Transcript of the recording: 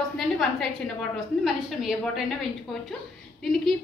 వస్తుందండి, one side చిన్న border వస్తుంది. మన ఇష్టం ఏ బార్డర్ అయినా వేయించుకోవచ్చు. దీనికి.